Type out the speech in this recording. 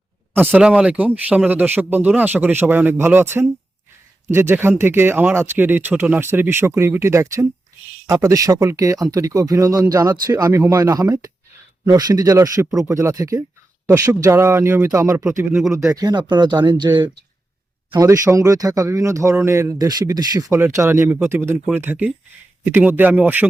আসসালামু আলাইকুম সম্মানিত দর্শক বন্ধুরা, আশা করি সবাই অনেক ভালো আছেন। যে যেখান থেকে আমার আজকের এই ছোট নার্সারি বিষয়ক রিভিউটি দেখছেন, আপনাদের সকলকে আন্তরিক অভিনন্দন জানাচ্ছি। আমি হুমায়ুন আহমেদ, নরসিংদী জেলার শিবপুর উপজেলা থেকে। দর্শক, যারা নিয়মিত আমার প্রতিবেদনগুলো দেখেন, আপনারা জানেন যে আমাদের সংগ্রহে থাকা বিভিন্ন ধরনের দেশি বিদেশি ফলের চারা নিয়ে আমি প্রতিবেদন করে থাকি। ইতিমধ্যে আমি অসংখ্য